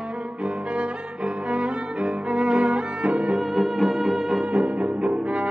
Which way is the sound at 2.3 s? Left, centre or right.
Right.